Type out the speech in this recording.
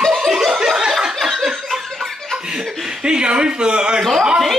He got me feeling uncomfortable.